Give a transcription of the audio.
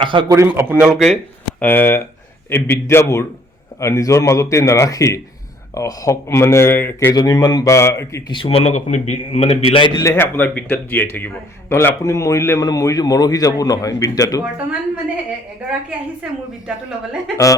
আশা কৰিম আপোনালোকে এই বিদ্যাবোৰ নিজৰ মাজতে নাৰাখি মানে কেইজনীমান বা কিছুমানক আপুনি মানে বিলাই দিলেহে আপোনাৰ বিদ্যাটো জীয়াই থাকিব। নহ'লে আপুনি মৰিলে মানে মৰহি যাব নহয় বিদ্যাটো। বৰ্তমান মানে এগৰাকী আহিছে মোৰ বিদ্যাটো ল'বলৈ।